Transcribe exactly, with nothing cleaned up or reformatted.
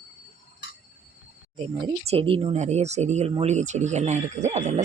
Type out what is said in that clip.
அதே மாதிரி செடி இன்னும் நிறைய செடிகள், மூலிகை செடிகள்லாம் இருக்குது. அதெல்லாம்.